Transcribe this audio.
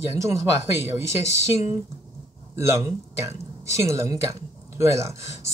严重的话会有一些性冷感，性冷感。对了。